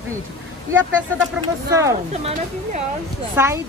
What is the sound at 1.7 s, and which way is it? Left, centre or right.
Speech, centre.